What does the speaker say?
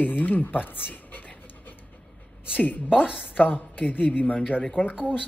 Impaziente. Sì, basta che devi mangiare qualcosa.